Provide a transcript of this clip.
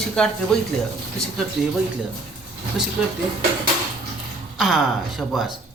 कशी काढते बघितलं का? कशी करते हे बघितलं का? कशी करते? हा, शबास.